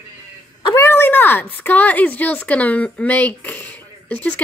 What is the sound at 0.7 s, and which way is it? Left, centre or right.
Speech, left.